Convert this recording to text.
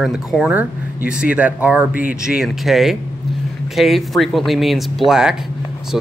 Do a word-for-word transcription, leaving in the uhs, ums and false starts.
In the corner, you see that R, B, G, and K. K frequently means black, so